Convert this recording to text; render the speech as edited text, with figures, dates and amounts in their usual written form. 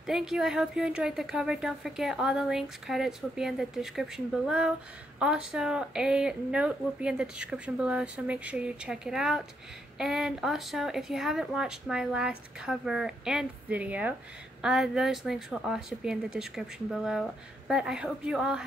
Thank you. I hope you enjoyed the cover. Don't forget, all the links, credits will be in the description below. Also, a note will be in the description below, so make sure you check it out. And also, if you haven't watched my last cover and video, those links will also be in the description below. But I hope you all